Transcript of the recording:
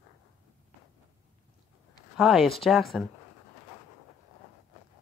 Hi, it's Jackson.